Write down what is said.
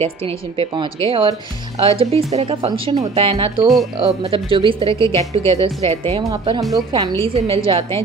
Destination पे पहुंच गए। और जब भी इस तरह का फंक्शन होता है ना, तो मतलब जो भी इस तरह के गेट टुगेदर्स रहते हैं वहाँ पर हम लोग फैमिली से मिल जाते हैं।